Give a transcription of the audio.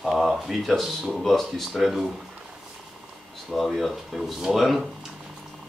A víťaz v oblasti stredu Slavia TU Zvolen.